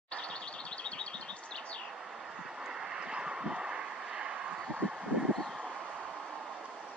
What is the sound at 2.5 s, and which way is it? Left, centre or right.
Vehicle, centre.